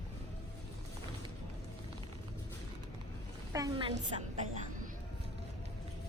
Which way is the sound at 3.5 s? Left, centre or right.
Centre.